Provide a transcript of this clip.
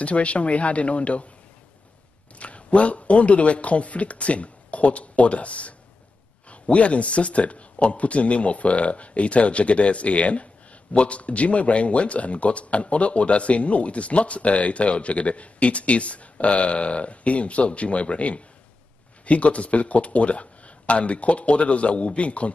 Situation we had in Ondo? Well, Ondo, there were conflicting court orders. We had insisted on putting the name of Eyitayo Jegede SAN, but Jimoh Ibrahim went and got another order saying, no, it is not Eyitayo Jegede, it is he himself, Jimoh Ibrahim. He got a special court order, and the court ordered us that we'll be in